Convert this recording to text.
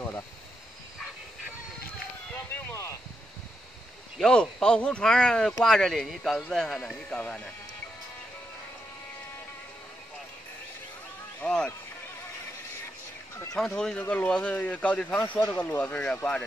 我的。有保护窗上挂着的，你刚问下呢？你刚问呢？哦，这床头这个螺丝，高低床说这个螺丝啊挂着。